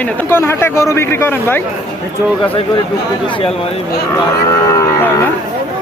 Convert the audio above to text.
কোন হাটে গরু বিক্রি করেন ভাই? চৌগাছায় করে ডুগডুগি, শিয়ালমারি। তাই না?